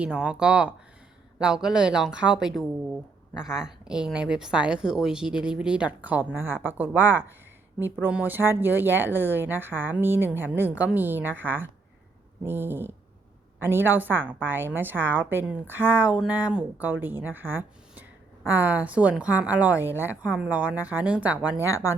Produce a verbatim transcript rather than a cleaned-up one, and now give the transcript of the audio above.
เนาะก็ เราก็เลยลองเข้าไปดูนะคะ เองในเว็บไซต์ก็คือ oishidelivery dot com นะคะ ปรากฏว่า มีโปรโมชั่นเยอะแยะเลยนะคะ มี หนึ่ง แถม หนึ่ง ก็มีนะคะ นี่ อันนี้เราสั่งไปเมื่อเช้าเป็นข้าวหน้าหมูเกาหลีนะคะ ส่วนความอร่อยและความร้อนนะคะ เนื่องจากวันนี้ตอน